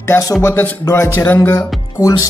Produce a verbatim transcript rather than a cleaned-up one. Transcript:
त्यासोबतच डोळ्याचे रंग, कूल.